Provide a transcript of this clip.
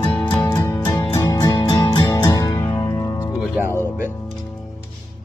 Let's move it down a little bit.